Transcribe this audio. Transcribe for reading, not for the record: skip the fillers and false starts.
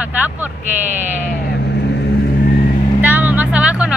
Acá porque estábamos más abajo, no.